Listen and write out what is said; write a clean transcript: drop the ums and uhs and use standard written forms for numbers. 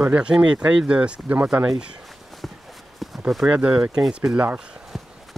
Je vais élargir mes trails de motoneige, à peu près de 15 pieds de large.